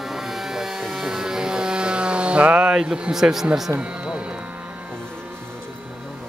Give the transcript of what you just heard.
Ah, lo concèpte, Sent Marcèn.